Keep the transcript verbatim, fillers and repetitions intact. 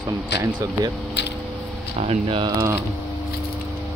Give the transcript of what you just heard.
Some fans are there, and uh,